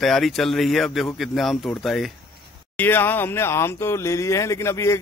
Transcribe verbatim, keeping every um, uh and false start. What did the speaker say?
तैयारी चल रही है। अब देखो कितने आम तोड़ता है ये। ये हाँ, हमने आम तो ले लिए हैं, लेकिन अभी एक।